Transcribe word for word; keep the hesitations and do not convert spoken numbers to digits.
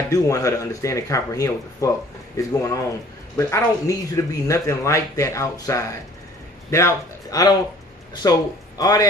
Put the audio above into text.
I do want her to understand and comprehend what the fuck is going on. But I don't need you to be nothing like that outside. That out, I don't. So all that.